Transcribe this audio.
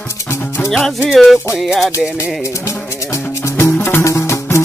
Nyansi ye kun ya dene.